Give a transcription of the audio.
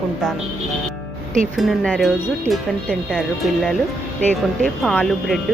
ఉంటాను. టిఫిన్ ఉన్న రోజు టిఫిన్ తింటారు పిల్లలు, లేకుంటే పాలు బ్రెడ్.